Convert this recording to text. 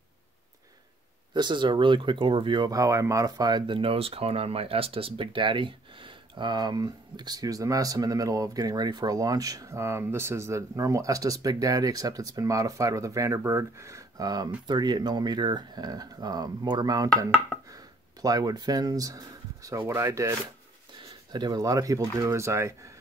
This is a really quick overview of how I modified the nose cone on my Estes Big Daddy. Excuse the mess, I'm in the middle of getting ready for a launch. This is the normal Estes Big Daddy, except it's been modified with a Vanderburg 38 millimeter motor mount and plywood fins. So what I did what a lot of people do is I